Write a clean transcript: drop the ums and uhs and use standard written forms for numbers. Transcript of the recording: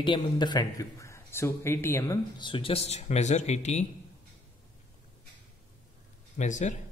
80 mm in the front view. So 80 mm, so just measure 80, measure.